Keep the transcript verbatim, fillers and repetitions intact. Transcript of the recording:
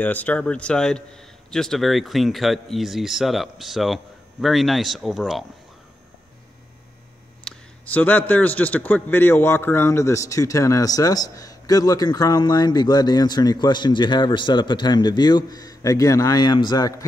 uh, starboard side. Just a very clean cut, easy setup. So very nice overall. So that there's just a quick video walk around of this two ten S S. Good looking Crownline. Be glad to answer any questions you have or set up a time to view. Again, I am Zach.